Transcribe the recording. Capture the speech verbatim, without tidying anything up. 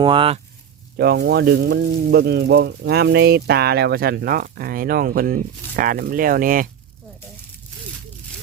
งัว จองัวดึงมันเบิ่งบ่งามในตาแล้วว่าซั่นเนาะให้น้องเพิ่นการให้มันแล้วแน่ โดยโดย.